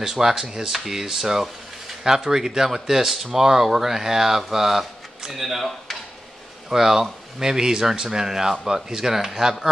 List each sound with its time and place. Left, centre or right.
0.0 s speech: centre
6.7 s speech: centre